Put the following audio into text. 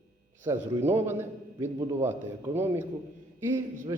Все зруйноване, відбудувати економіку і, звичайно,